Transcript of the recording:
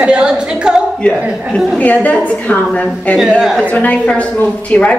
Biological? Yeah. Yeah, that's common. And because when I first moved here, I